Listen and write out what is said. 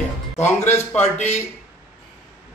Congress party.